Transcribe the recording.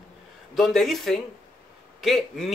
Donde dicen que